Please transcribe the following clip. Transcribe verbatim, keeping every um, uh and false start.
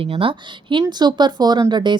பார்த்தீங்கன்னா Hind super four hundred days.